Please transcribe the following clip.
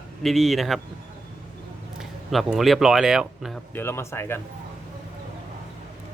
ดีๆนะครับ สำหรับผมเรียบร้อยแล้วนะครับ เดี๋ยวเรามาใส่กัน